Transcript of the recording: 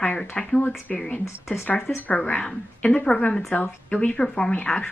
Prior technical experience to start this program. In the program itself, you'll be performing actual